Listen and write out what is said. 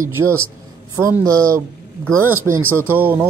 Just from the grass being so tall and all.